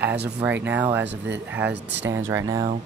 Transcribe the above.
As of right now, as of it has stands right now,